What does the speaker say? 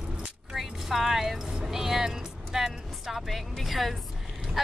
Grade 5 and then stopping because